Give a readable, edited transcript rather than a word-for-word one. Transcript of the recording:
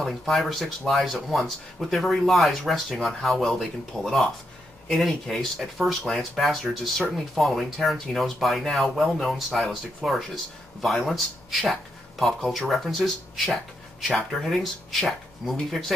Telling 5 or 6 lies at once, with their very lives resting on how well they can pull it off. In any case, at first glance, Basterds is certainly following Tarantino's by now well-known stylistic flourishes. Violence? Check. Pop culture references? Check. Chapter headings? Check. Movie fixation?